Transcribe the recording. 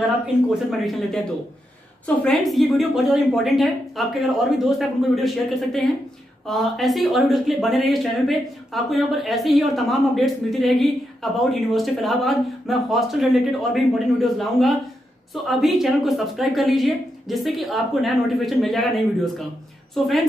अगर आप इन कोर्सेज में एडमिशन लेते हैं तो। सो फ्रेंड्स, ये वीडियो बहुत ज़्यादा इंपॉर्टेंट है। आपके अगर और भी दोस्त हैं आप उनको वीडियो शेयर कर सकते हैं। ऐसे ही और वीडियोस के लिए बने रहिए इस चैनल पे। आपको यहाँ पर ऐसे ही और तमाम अपडेट्स मिलती रहेगी about university of Allahabad. मैं हॉस्टल रिलेटेड और भी इंपॉर्टेंट वीडियोस लाऊंगा। सो अभी चैनल को सब्सक्राइब कर लीजिए जिससे कि आपको नया नोटिफिकेशन मिल जाएगा नई वीडियोस का। So friends.